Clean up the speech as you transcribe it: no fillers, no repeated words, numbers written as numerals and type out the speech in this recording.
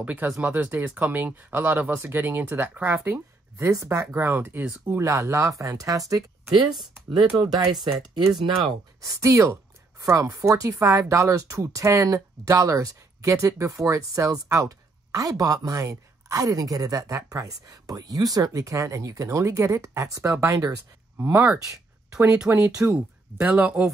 Because Mother's Day is coming, a lot of us are getting into that crafting. This background is ooh la la fantastic. This little die set is now steel from $45 to $10. Get it before it sells out. I bought mine. I didn't get it at that price, but you certainly can, and you can only get it at Spellbinders. March 2022, Bella.